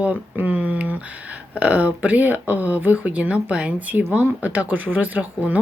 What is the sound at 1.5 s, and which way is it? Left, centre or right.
Speech, right.